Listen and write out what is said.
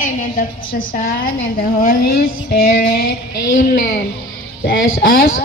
And of the Son, and the Holy Spirit. Amen. Bless us.